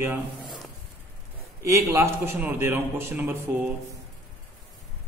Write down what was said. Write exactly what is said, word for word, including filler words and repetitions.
एक last question और दे रहा हूं, question number four.